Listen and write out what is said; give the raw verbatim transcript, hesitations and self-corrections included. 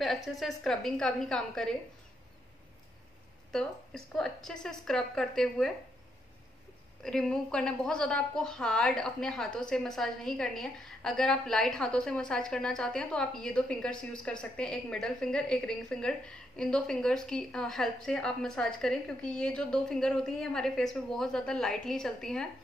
अच्छे से स्क्रबिंग का भी काम करे। तो इसको अच्छे से स्क्रब करते हुए रिमूव करना। बहुत ज़्यादा आपको हार्ड अपने हाथों से मसाज नहीं करनी है। अगर आप लाइट हाथों से मसाज करना चाहते हैं तो आप ये दो फिंगर्स यूज़ कर सकते हैं, एक मिडल फिंगर, एक रिंग फिंगर। इन दो फिंगर्स की हेल्प से आप मसाज करें, क्योंकि ये जो दो फिंगर होती हैं ये हमारे फेस पे बहुत ज़्यादा लाइटली चलती हैं।